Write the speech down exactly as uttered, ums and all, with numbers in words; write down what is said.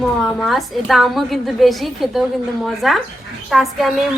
মোয়া মাছ, এর দামও কিন্তু বেশি, খেতেও কিন্তু মজা। তো আজকে আমি।